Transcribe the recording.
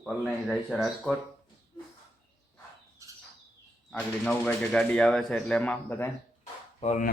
પલને જાય છે રાજકોટ. આગળ 9 વાગે ગાડી આવે છે, એટલે એમાં બધા પલને.